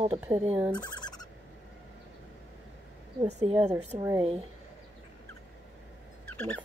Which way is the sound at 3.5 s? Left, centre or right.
Centre.